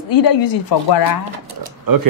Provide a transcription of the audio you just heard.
Either use it for guara. Okay.